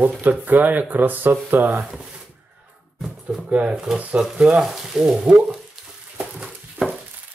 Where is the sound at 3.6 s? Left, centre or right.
Centre.